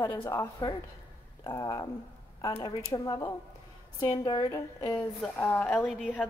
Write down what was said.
That is offered on every trim level. Standard is LED headlights.